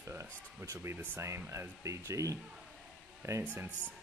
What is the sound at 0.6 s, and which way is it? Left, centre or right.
Speech, right.